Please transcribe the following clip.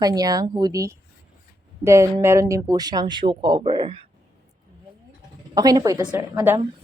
Kanyang hoodie. Then, meron din po siyang shoe cover. Okay na po ito, sir. Madam?